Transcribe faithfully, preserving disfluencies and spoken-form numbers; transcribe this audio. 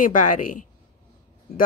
Anybody.